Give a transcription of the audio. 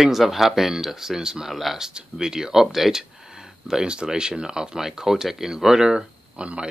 Things have happened since my last video update. The installation of my Choetech inverter on my